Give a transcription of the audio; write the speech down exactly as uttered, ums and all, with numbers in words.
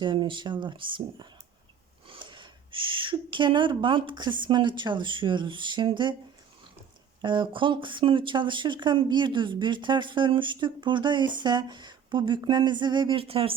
İnşallah. Bismillah. Şu kenar bant kısmını çalışıyoruz. Şimdi e, kol kısmını çalışırken bir düz bir ters örmüştük. Burada ise bu bükmemizi ve bir ters.